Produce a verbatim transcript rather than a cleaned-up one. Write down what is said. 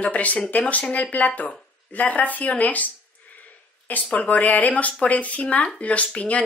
Cuando presentemos en el plato las raciones, espolvorearemos por encima los piñones.